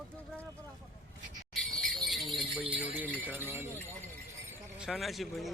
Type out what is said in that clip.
एक बैल जोडी आहे मित्रांनो आणि छान अशी बैल.